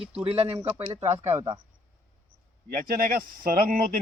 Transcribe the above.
की तुरीला नेमका पहिले त्रास काय होता? याचे नाही का सरंग नव्हते.